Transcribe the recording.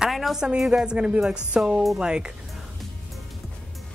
And I know some of you guys are gonna be like, so like,